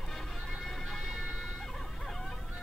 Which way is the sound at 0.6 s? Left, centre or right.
Centre.